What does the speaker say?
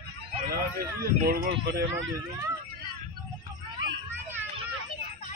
એમાં બેસી ગોળ ગોળ ફરે એમાં બેસી.